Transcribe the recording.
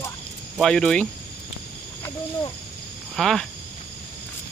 What are you doing? I don't know. Huh?